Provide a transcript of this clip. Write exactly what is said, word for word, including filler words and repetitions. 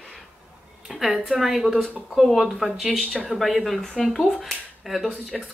Cena jego to jest około dwadzieścia chyba jeden funtów. Dosyć